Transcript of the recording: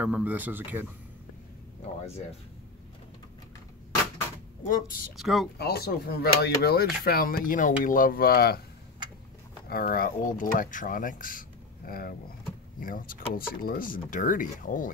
I remember this as a kid. Oh, as if. Whoops. Let's go. Also from Value Village, found that, you know, we love our old electronics. You know, it's cool to see. This is dirty. Holy.